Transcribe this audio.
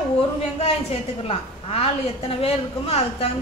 ஒரு வெங்காயம் சேர்த்துக்கலாம். ஆள் எத்தனை பேர் இருக்குமோ அதுக்கு தகுந்த.